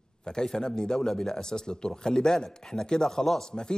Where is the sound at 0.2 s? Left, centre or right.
Centre.